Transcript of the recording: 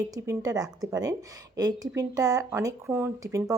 এই টিফিনটা রাখতে পারেন। এই টিফিনটা অনেকক্ষণ টিফিন।